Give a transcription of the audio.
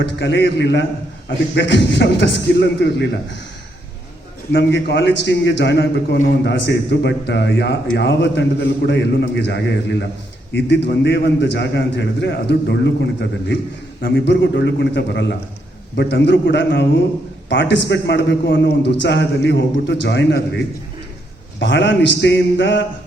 But ಕಲೆ ಇರಲಿಲ್ಲ, ಅದಕ್ಕೆ ಬೇಕಾಗಿರೋಂಥ ಸ್ಕಿಲ್ ಅಂತೂ ಇರಲಿಲ್ಲ. ನಮಗೆ ಕಾಲೇಜ್ ಟೀಮ್ಗೆ ಜಾಯ್ನ್ ಆಗಬೇಕು ಅನ್ನೋ ಒಂದು ಆಸೆ ಇತ್ತು. ಬಟ್ ಯಾವ ತಂಡದಲ್ಲೂ ಕೂಡ ಎಲ್ಲೂ ನಮಗೆ ಜಾಗ ಇರಲಿಲ್ಲ. ಇದ್ದಿದ್ದು ಒಂದೇ ಒಂದು ಜಾಗ ಅಂತ ಹೇಳಿದ್ರೆ ಅದು ಡೊಳ್ಳು ಕುಣಿತದಲ್ಲಿ. ನಮ್ಮಿಬ್ಬರಿಗೂ ಡೊಳ್ಳು ಕುಣಿತ ಬರಲ್ಲ. ಬಟ್ ಅಂದರೂ ಕೂಡ ನಾವು ಪಾರ್ಟಿಸಿಪೇಟ್ ಮಾಡಬೇಕು ಅನ್ನೋ ಒಂದು ಉತ್ಸಾಹದಲ್ಲಿ ಹೋಗ್ಬಿಟ್ಟು ಜಾಯ್ನ್ ಆದ್ವಿ. ಬಹಳ ನಿಷ್ಠೆಯಿಂದ.